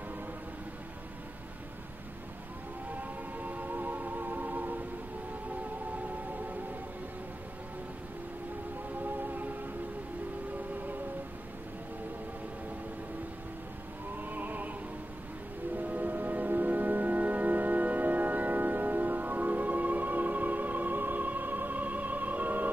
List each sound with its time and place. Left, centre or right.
3.0 s music: right
9.0 s music: right
14.3 s music: right
15.7 s music: right